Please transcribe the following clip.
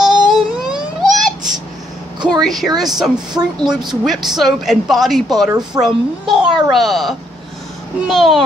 What? Corey, here is some Froot Loops whipped soap and body butter from Mara. Mara.